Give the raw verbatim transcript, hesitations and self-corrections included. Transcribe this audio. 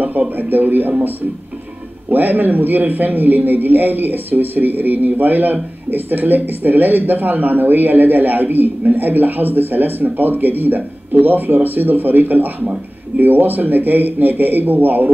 لقب الدوري المصري. وأمل المدير الفني للنادي الأهلي السويسري ريني فايلر استغلال الدفعة المعنوية لدى لاعبيه من أجل حصد ثلاث نقاط جديدة تضاف لرصيد الفريق الأحمر ليواصل نتائجه وعروضه.